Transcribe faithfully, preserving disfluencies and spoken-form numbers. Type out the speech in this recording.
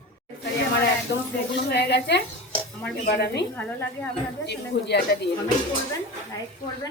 আমার একদম শুকনো হয়ে গেছে। আমার এবার আমি ভালো লাগে আপনাদের ডিম ভুজিয়াটা দিয়ে কমেন্ট করবেন, লাইক করবেন।